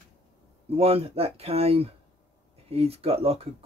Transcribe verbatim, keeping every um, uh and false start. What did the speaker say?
The one that came, he's got like a